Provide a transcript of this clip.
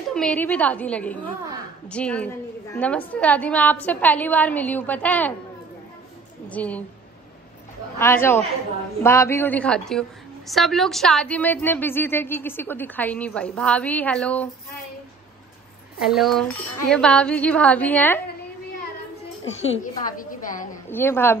तो मेरी भी दादी लगेंगी। जी नमस्ते दादी, मैं आपसे पहली बार मिली हूँ, पता है जी। आ जाओ, भाभी को दिखाती हूँ। सब लोग शादी में इतने बिजी थे कि किसी को दिखाई नहीं पाई। भाभी हेलो हेलो, ये भाभी की भाभी है, ये भाभी की बहन है, ये भाभी।